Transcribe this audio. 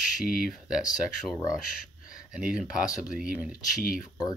Achieve that sexual rush and even possibly even achieve.